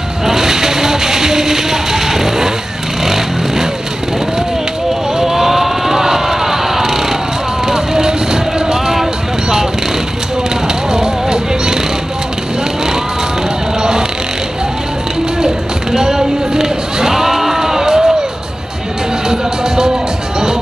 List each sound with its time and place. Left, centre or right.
0.2 s music: centre
3.0 s vehicle: centre
5.1 s vehicle: centre
7.6 s a sound: centre
10.9 s music: centre
13.7 s music: centre
15.4 s a sound: centre
19.2 s music: centre